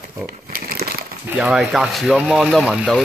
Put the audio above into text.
好，又係隔住個 mon 都聞到。